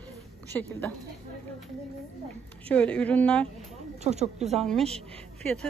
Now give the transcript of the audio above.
Bu şekilde. Şöyle ürünler çok çok güzelmiş. Fiyatı.